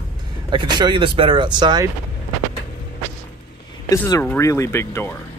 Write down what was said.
I can show you this better outside. This is a really big door.